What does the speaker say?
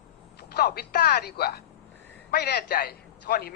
ผมตอบวิต้าดีกว่า ไม่แน่ใจข้อนี้